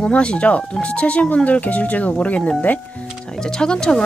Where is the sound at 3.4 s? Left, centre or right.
Centre.